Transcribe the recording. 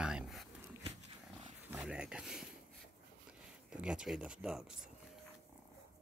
Time my leg to get rid of dogs.